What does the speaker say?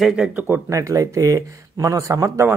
కొట్టినట్లయితే మనం సమర్థ.